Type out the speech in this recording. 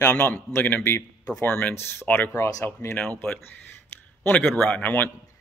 Now, I'm not looking to be performance, autocross, El Camino, but I want a good ride. And I want